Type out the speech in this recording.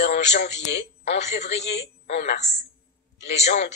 En janvier, en février, en mars. Les gens ont